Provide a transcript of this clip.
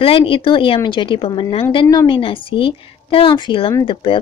Selain itu, ia menjadi pemenang dan nominasi dalam film The